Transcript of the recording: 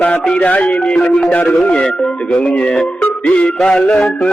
သီရာရင်မြေမဟိတာတကုံရဲ့တကုံရဲ့ဒီပါလုံး။